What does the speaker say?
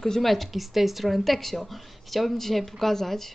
Ziomeczki, z tej strony Teksio. Chciałbym dzisiaj pokazać,